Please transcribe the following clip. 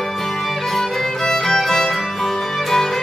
(no speech)